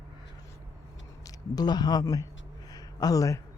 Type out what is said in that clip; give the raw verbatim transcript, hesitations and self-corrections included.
Благами. Але